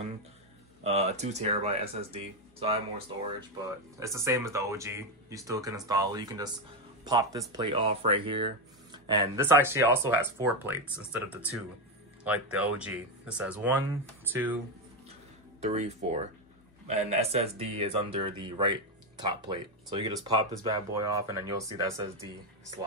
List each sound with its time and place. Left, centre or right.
0.8 s speech: centre
15.6 s speech: centre